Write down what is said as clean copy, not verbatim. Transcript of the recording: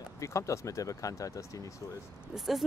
Wie kommt das mit der Bekanntheit, dass die nicht so ist? Es ist